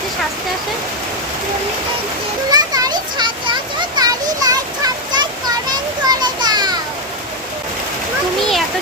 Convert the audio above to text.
সাজতে আসে? তোমরা তারই সাজাছো, তারই like, subscribe, comment করে দাও। তুমি এত।